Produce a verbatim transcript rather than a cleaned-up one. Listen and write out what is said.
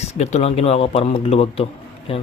Ganito lang ginawa ko para magluwag to. Yan.